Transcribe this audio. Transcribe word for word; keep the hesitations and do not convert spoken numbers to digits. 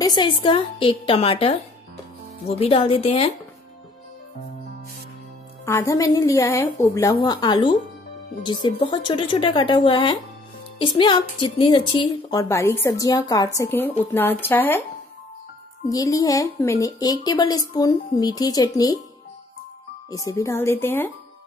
Size का एक टमाटर, वो भी डाल देते हैं। आधा मैंने लिया है उबला हुआ आलू, जिसे बहुत छोटा छोटा काटा हुआ है। इसमें आप जितनी अच्छी और बारीक सब्जियां काट सकें उतना अच्छा है। ये ली है मैंने एक टेबल स्पून मीठी चटनी, इसे भी डाल देते हैं।